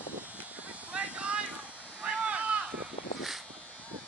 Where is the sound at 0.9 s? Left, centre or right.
Right.